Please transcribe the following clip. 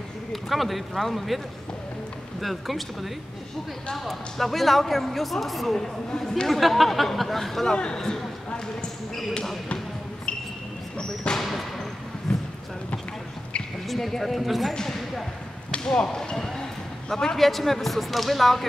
Ką man daryt? Privaloma laimėti? Dėl kumštį padaryt? Labai laukiam jūsų visų. Palaukit. Labai laukiam jūsų visų. Labai palaikymas. Labai kviečiame visus, labai laukiam.